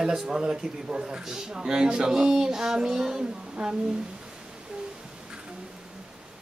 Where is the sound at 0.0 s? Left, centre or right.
Centre.